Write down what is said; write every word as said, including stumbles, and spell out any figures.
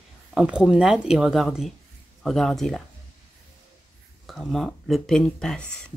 En promenade et regardez, regardez là, comment le peigne passe.